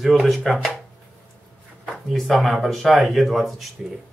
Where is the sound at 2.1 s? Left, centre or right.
Centre.